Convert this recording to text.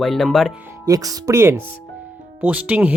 Mobile number, experience, posting.